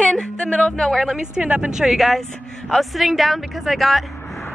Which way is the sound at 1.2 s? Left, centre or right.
Right.